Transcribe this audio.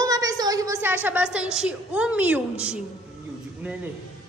Uma pessoa que você acha bastante humilde. Humilde, o Nenê.